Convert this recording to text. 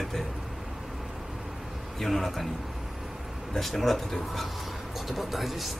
て世の中に出してもらったというか。言葉大事です。